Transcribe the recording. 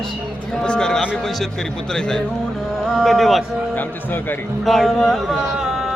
नमस्कार, आम्ही पण शेतकरी पुत्र आहे साहेब. धन्यवाद. हे आमचे सहकारी. हा.